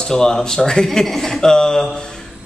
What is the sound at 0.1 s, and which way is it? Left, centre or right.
Speech, centre.